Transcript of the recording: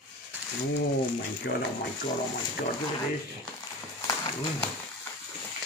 Oh my God, oh my God, oh my God, look at this.